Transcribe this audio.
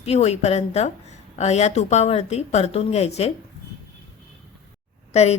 होईपर्यंत या तुपावरती परतून घ्यायचे. तरी.